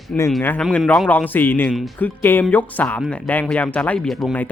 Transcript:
1นะน้ำเงินร้องรอง 4-1 คือเกมยก3เนี่ยแดงพยายามจะไล่เบียดวงใน